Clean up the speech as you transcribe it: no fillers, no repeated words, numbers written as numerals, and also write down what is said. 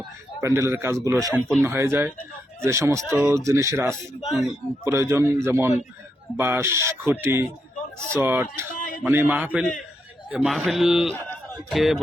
প্যান্ডেলের কাজগুলো সম্পূর্ণ হয়ে যায়। যে সমস্ত জিনিসের প্রয়োজন, যেমন বাঁশ, খুঁটি, চট, মানে মাহফিলকে।